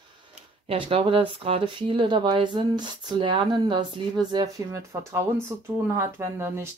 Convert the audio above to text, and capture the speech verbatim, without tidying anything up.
Ja, ich glaube, dass gerade viele dabei sind, zu lernen, dass Liebe sehr viel mit Vertrauen zu tun hat, wenn du nicht